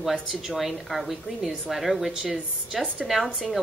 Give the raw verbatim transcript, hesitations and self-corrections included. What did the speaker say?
Was to join our weekly newsletter, which is just announcing a